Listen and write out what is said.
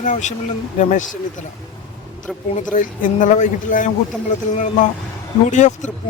ആവശ്യമില്ലെന്നും രമേശ് ചെന്നിത്തല. തൃപ്പൂണിത്തുറയിൽ ഇന്നലെ വൈകിട്ട് ലായം കൂത്തമ്പലത്തിൽ നടന്ന UDF.